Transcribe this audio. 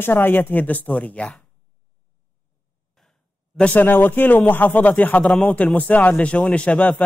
شرعيته الدستورية. دشن وكيل محافظة حضرموت المساعد لشؤون الشباب.